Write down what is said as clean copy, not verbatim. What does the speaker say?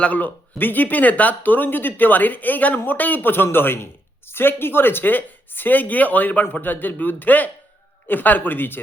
লাগলো। বিজেপি নেতা তরুণজ্যোতি তেওয়ারির এই গান মোটেই পছন্দ হয়নি। সে কি করেছে, সে গিয়ে অনির্বাণ ভট্টাচার্যের বিরুদ্ধে এফআইআর করে দিয়েছে।